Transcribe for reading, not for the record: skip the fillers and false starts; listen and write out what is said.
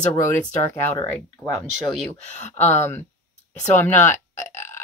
A road, it's dark out, or I'd go out and show you. So I'm not,